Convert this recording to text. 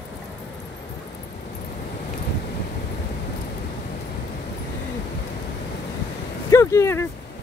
Go get her.